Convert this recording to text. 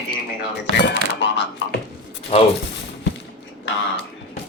మీరు వ్యతిరేకమైన బాగున్నాను. అవు. ఆ.